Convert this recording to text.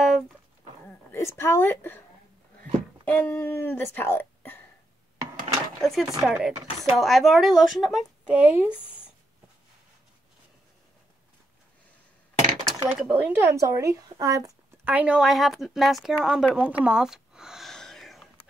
This palette and this palette. Let's get started. So I've already lotioned up my face like a billion times already. I know I have mascara on, but it won't come off.